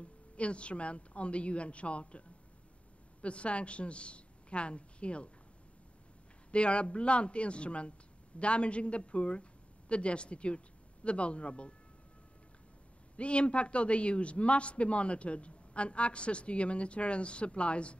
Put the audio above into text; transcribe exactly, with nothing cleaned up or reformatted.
Instrument on the U N Charter. But sanctions can kill. They are a blunt instrument, damaging the poor, the destitute, the vulnerable. The impact of their use must be monitored and access to humanitarian supplies.